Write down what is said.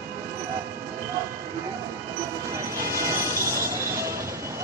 (no speech)